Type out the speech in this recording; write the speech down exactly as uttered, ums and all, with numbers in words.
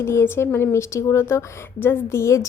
দিয়েছে, মানে মিষ্টিগুলো তো জাস্ট দিয়ে।